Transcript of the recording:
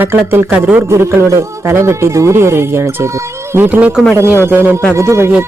കളത്തിൽ കതിരൂർ ഗുരുക്കളുടെ തലവെട്ടി ദൂരെയെറിയുകയാണ് ചെയ്തത്. വീട്ടിലേക്ക് മടങ്ങിയ ഉദയനൻ പകുതി വഴിയെ